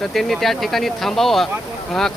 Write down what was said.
तर त्यांनी त्या ठिकाणी थांबावं.